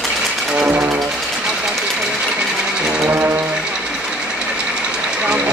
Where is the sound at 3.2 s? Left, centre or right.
Right.